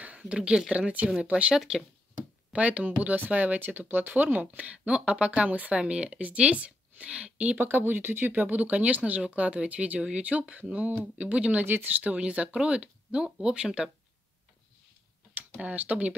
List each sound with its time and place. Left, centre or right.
0.0 s speech: right
1.5 s speech: centre
2.5 s speech: right
3.5 s speech: right
7.5 s speech: right
9.9 s speech: right
10.5 s speech: right
11.3 s speech: right
11.6 s speech: right
11.9 s speech: right
15.6 s speech: right